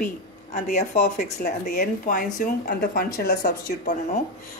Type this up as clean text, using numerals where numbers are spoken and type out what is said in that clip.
அந்த F of எக்ஸில் அந்த என் பாயிண்ட்ஸும் அந்த ஃபங்க்ஷனில் சப்ஸ்டியூட் பண்ணணும்.